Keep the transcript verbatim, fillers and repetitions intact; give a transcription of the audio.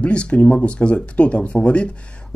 Близко не могу сказать, кто там фаворит.